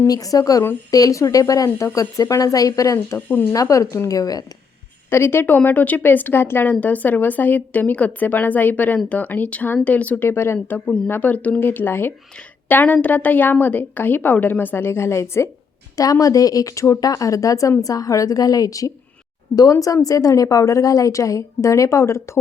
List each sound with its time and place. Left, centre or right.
0.1 s speech: left
3.2 s a woman's voice: left
3.5 s speech: left
5.1 s a woman's voice: left
10.2 s speech: left
10.8 s a woman's voice: centre; by 15.4 s left
16.0 s speech: left